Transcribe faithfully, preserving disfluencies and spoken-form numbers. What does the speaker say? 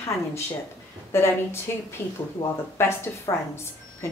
Companionship that only two people who are the best of friends can.